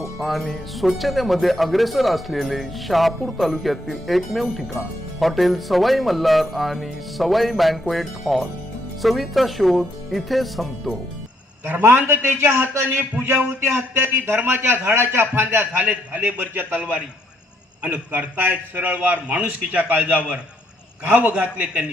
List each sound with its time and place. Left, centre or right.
0.2 s music: centre
11.6 s a man's voice: right
16.8 s a man's voice: centre